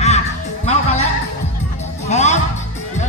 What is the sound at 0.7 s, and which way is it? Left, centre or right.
Music, centre.